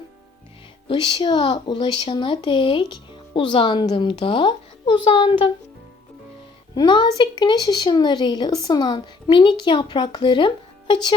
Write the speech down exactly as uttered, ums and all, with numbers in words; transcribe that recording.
Işığa ulaşana dek uzandım da uzandım. Nazik güneş ışınlarıyla ısınan minik yapraklarım açıldı.